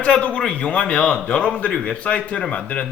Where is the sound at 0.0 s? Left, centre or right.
Left.